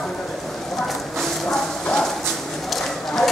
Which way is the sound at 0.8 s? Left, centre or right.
Centre.